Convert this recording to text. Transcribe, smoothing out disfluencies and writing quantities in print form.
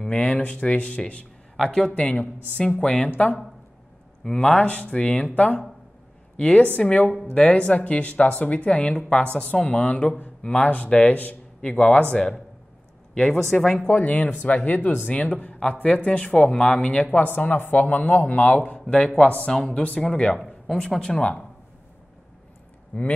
Menos 3x. Aqui eu tenho 50 mais 30, e esse meu 10 aqui está subtraindo, passa somando, mais 10 igual a zero. E aí você vai encolhendo, você vai reduzindo até transformar a minha equação na forma normal da equação do segundo grau. Vamos continuar.